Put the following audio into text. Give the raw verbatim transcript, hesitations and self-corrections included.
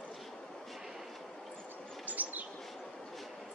(no speech)